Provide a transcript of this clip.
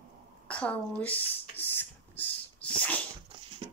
Kowski.